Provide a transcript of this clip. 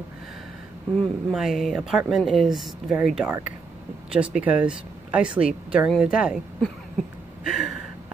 My apartment is very dark just because I sleep during the day.